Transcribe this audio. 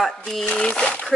These